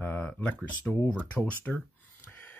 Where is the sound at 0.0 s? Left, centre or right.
Left.